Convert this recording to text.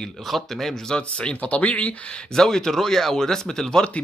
الخط مايل مش بزاوية 90، فطبيعي زاوية الرؤية أو رسمه الفار.